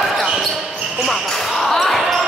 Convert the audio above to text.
好麻煩。